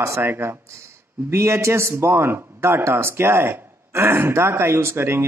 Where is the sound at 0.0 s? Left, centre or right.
Right.